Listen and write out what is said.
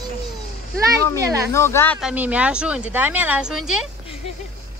Like, Nu, Mimi, nu, gata, Mimi, ajunge, da, Mela, ajunge?